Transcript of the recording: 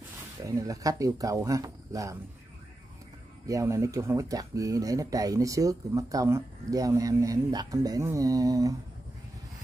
Cái này là khách yêu cầu ha, làm dao này nói chung không có chặt gì để nó trầy nó xước thì mất công. Dao này anh đặt anh để.